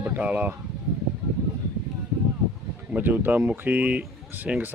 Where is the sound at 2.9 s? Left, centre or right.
Right.